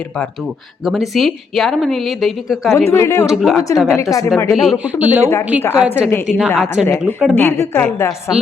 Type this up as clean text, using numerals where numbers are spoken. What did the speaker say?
ಇರಬಾರ್ದು. ಗಮನಿಸಿ, ಯಾರ ಮನೆಯಲ್ಲಿ ದೈವಿಕ ಕಾರ್ಯಗಳು, ಪೂಜೆಗಳು ಆಗ್ತವೆ ಅಂತ ಸಂದರ್ಭದಲ್ಲಿ ಲೌಕಿಕ ಜಗತ್ತಿನ ಆಚರಣೆಗಳು ಕಡಿಮೆ. ದೀರ್ಘಕಾಲದ.